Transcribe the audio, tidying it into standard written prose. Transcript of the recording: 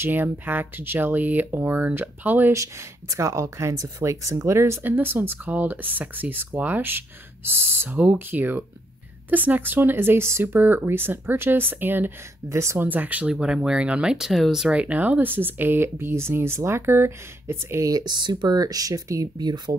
Jam-Packed Jelly Orange Polish. It's got all kinds of flakes and glitters, and this one's called Sexy Squash. So cute. This next one is a super recent purchase, and this one's actually what I'm wearing on my toes right now. This is a Beesneez lacquer. It's a super shifty, beautiful